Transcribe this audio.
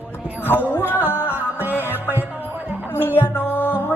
เขาว่าแม่เป็นเมียน้อย